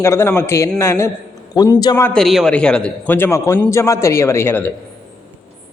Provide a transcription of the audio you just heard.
நமக்கு என்னன்னு கொஞ்சமாக தெரிய வருகிறது. கொஞ்சமாக கொஞ்சமாக தெரிய வருகிறது.